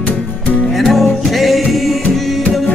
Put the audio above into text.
And old change.